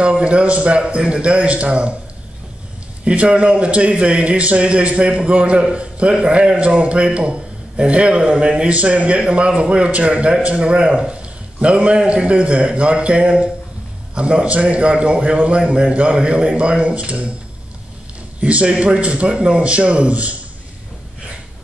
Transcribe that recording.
Talking to us about in today's time. You turn on the TV and you see these people going up, putting their hands on people and healing them, and you see them getting them out of a wheelchair and dancing around. No man can do that. God can. I'm not saying God don't heal a lame man. God will heal anybody who wants to. You see preachers putting on shows.